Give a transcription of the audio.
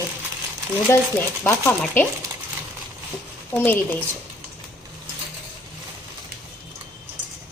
નૂડલ્સને બાફવા માટે ઉમેરી દઈશું.